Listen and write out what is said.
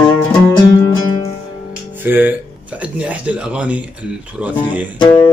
فعندنا إحدى الأغاني التراثية.